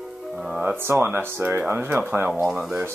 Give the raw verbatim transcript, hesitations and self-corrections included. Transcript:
Uh, that's so unnecessary. I'm just gonna plant a walnut there.